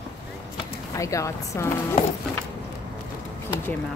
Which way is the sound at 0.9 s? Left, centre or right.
Centre.